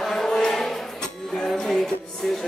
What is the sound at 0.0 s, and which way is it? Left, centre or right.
Music, centre.